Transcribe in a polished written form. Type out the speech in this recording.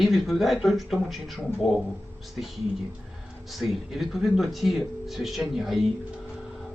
І відповідає тому чи іншому богу, стихії, силі. І відповідно ті священні гаї.